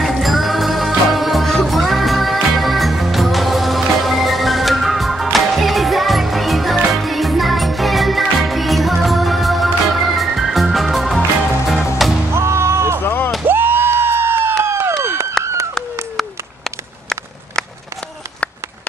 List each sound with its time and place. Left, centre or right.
0.0 s music: centre
12.3 s music: right
13.0 s music: left
13.5 s a sound: right